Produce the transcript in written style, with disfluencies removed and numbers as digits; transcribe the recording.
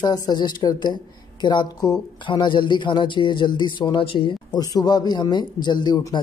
Suggest करते हैं कि रात को खाना जल्दी खाना चाहिए, जल्दी सोना चाहिए और सुबह भी हमें जल्दी उठना।